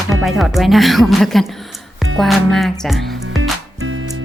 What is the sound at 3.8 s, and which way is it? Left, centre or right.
Music, right.